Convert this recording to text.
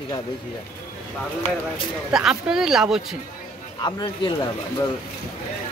বেশি। তা আপনাদের লাভ হচ্ছে না? আপনার কি লাভ? আমরা।